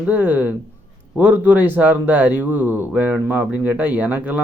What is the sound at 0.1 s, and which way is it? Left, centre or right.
A man's voice, right.